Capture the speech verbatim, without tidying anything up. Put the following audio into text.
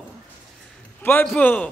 파이프.